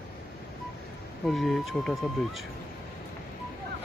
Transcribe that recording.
और ये छोटा सा ब्रिज।